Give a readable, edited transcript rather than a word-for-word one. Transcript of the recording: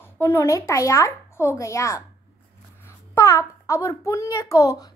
उन्होंने तैयार हो गया। पाप और पुण्य को।